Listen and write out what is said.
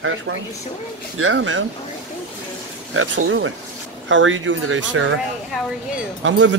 Hash brown? Are you sure? Yeah, man. All right, thank you. Absolutely. How are you doing today, Sarah? All right, how are you? I'm living.